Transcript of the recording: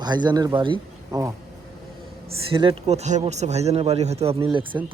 ভাইজানের বাড়ি, ও সিলেট কোথায় পড়ছে ভাইজানের বাড়ি হয়তো আপনি লিখছেন।